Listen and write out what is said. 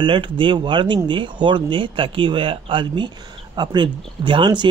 Alert दे, warning दे, horn दे, ताकि वह आदमी अपने ध्यान से।